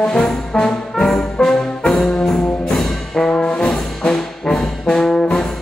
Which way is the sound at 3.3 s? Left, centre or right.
Left.